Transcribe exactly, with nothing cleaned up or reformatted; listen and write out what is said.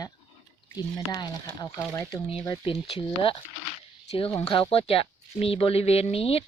กินไม่ได้แล้วค่ะ เอาเขาไว้ตรงนี้ไว้เป็นเชื้อ เชื้อของเขาก็จะมีบริเวณนี้